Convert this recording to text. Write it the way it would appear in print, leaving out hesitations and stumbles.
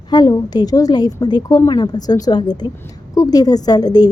Hello, तेजोज लाईफमध्ये खूप मनापासून स्वागत आहे. खूप दिवस झालं देवी.